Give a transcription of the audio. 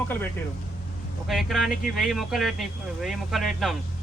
మొక్కలు పెట్టారు? ఒక ఎకరానికి 1000 మొక్కలు పెట్టినాం. 1000 మొక్కలు పెట్టినాం.